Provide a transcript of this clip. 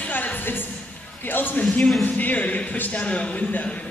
Thought it's the ultimate human fear to get pushed out of a window.